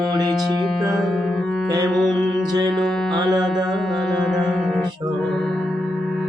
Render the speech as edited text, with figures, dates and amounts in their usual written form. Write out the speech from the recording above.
পড়েছি প্রায়, কেমন যেন আলাদা আলাদা সব।